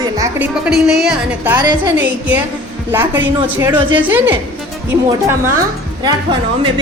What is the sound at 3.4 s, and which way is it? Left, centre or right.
Speech, centre.